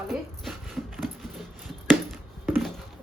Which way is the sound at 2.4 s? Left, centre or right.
Centre.